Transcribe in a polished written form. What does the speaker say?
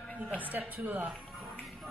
呢個 step two 啦。